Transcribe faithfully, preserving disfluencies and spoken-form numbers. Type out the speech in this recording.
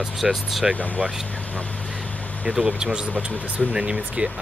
Przestrzegam właśnie. No. Niedługo być może zobaczymy te słynne niemieckie.